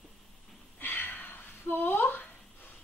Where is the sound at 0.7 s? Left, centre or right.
Left.